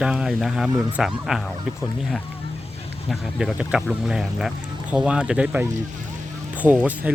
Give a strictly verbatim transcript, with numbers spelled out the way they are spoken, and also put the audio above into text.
ได้นะฮะเมืองสามอ่าวทุกคนนี่ฮะ นะครับ เดี๋ยวเราจะกลับโรงแรมแล้ว เพราะว่าจะได้ไป โพสต์ให้